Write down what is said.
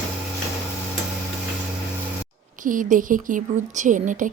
কি দেখে কি বুঝছেন? এটা?